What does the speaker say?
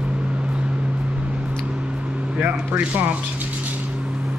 Yeah, I'm pretty pumped.